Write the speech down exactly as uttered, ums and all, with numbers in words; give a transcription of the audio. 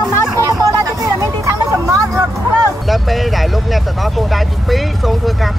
ដំណើរឆ្ពោះទៅគោលដៅទីពីរដែលមានទីតាំងនៅចំណតរថភ្លើង នៅពេលដែលលោកអ្នកទៅដល់គោលដៅទីពីរសូមធ្វើការ។